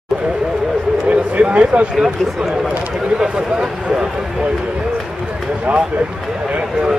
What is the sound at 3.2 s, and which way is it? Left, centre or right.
Speech, right.